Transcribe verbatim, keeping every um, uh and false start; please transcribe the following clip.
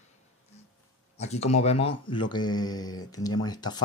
Aquí, como vemos, lo que tendríamos en esta fase.